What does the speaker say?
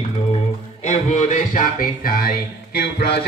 Eu vou deixar pensarem que o projeto.